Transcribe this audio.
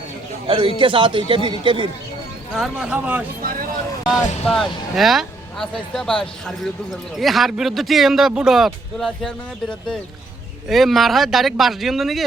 আর ইকে সাথ, ইকে ফির, ইকে ফির। হ্যাঁ? এই হার বিরুদ্ধে থিয়াইয়ুম দে ভোটত। দুলা চেয়ারম্যানের বিরুদ্ধে। এই মারহা ডাইরেক্ট বাঁশ দিয়ুম দে নাকি?